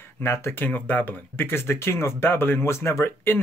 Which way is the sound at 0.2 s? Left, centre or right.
Left.